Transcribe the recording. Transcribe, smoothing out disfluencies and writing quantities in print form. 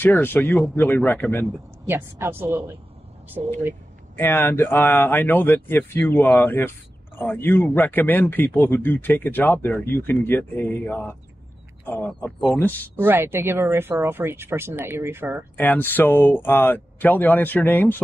Years, so you really recommend it. Yes, absolutely. Absolutely. And I know that if you recommend people who do take a job there, you can get a bonus. Right. They give a referral for each person that you refer. And so tell the audience your name.